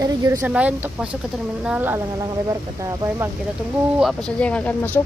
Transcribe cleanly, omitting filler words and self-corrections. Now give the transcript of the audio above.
Dari jurusan lain untuk masuk ke terminal Alang-Alang Lebar Kota Palembang. Kita tunggu apa saja yang akan masuk.